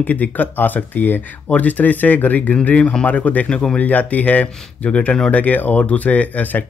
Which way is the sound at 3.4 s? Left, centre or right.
Left.